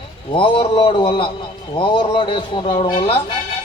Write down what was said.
Overload వేసుకొని రావడం వల్ల.